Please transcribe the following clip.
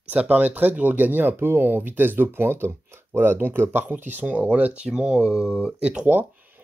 Ça permettrait de regagner un peu en vitesse de pointe. Voilà, donc par contre, ils sont relativement étroits.